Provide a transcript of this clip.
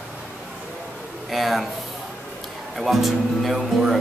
And I want to know more.